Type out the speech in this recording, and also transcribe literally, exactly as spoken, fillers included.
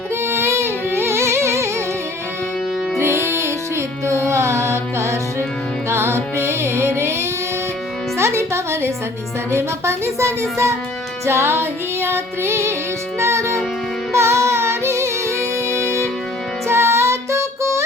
রে, তৃষিত আকাশ কাঁপে রে। সানি পামারে সানি সারে মা পানি সানি সা, চাহিয়া তৃষ্ণার বারি। চাতক।